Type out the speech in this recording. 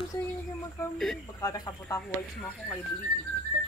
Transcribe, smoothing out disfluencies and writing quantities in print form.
Sayang sama kamu. Bekal sapu tahu aja sama aku nggak dibeliin.